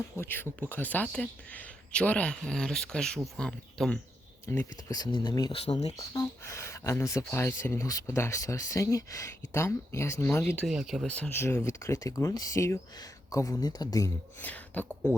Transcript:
Хочу показати. Вчора розкажу вам, хто не підписаний на мій основний канал, називається він "Господарство Арсенія", і там я знімав відео, як я висаджую відкритий ґрунт, сію кавуни та диню. Так.